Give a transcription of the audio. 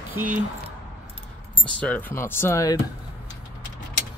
Key. I'll start it from outside.